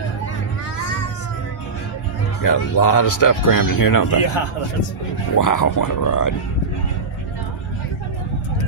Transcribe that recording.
Got a lot of stuff crammed in here, don't they? Yeah, that's Wow, what a ride.